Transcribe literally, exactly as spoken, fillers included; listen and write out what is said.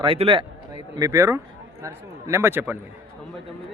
రైతులే. మీ పేరు, నెంబర్ చెప్పండి మీది. తొంభై తొమ్మిది.